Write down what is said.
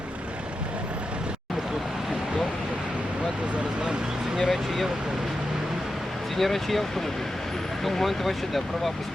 Добре, давайте зараз з нами. Цінні речі є в автомобілі? Цінні речі є в автомобілі? Документи ваші де? Права, посвідчення.